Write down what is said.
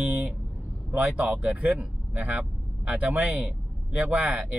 รอยต่อเกิดขึ้นนะครับ อาจจะไม่เรียกว่า